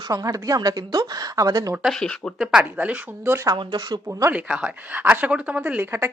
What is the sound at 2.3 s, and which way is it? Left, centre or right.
Speech, centre.